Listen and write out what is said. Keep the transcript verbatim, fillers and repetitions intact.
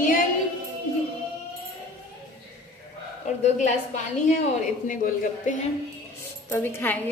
और दो गिलास पानी है और इतने गोलगप्पे हैं, तो अभी खाएंगे।